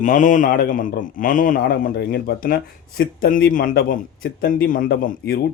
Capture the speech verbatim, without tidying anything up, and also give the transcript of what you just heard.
மனோ நாடக மன்றம். மனோ நாடக மன்றம் எங்கேன்னு பார்த்தீங்கன்னா சித்தந்தி மண்டபம். சித்தந்தி மண்டபம்.